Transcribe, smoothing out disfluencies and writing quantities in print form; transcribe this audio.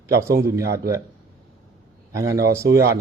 ပျောက်ဆုံးသူများအတွက် နိုင်ငံတော်အစိုးရ။